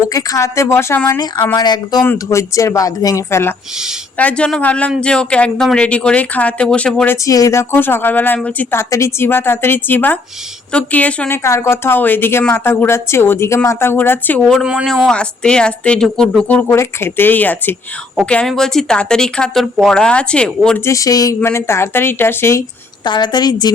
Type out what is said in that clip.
ওকে খাওয়াতে বসা মানে আমার একদম ধৈর্যের বাঁধ ভেঙে ফেলা। তার জন্য ভাবলাম যে ওকে একদম রেডি করেই খাওয়াতে বসে পড়েছি। এই দেখো সকালবেলা আমি বলছি তাড়াতাড়ি চিবা তাড়াতাড়ি চিবা, তো কে শোনে কার কথা, ও এদিকে মাথা ঘুরাচ্ছে ওদিকে মাথা ঘুরাচ্ছে, ওর মনে ও আস্তে আস্তে ঢুকুর ঢুকুর করে খেতেই আছে। ওকে আমি বলছি তাড়াতাড়ি খা, তোর পড়া আছে। ওর যে সেই মানে তাড়াতাড়িটা, সেই তাড়াতাড়ি।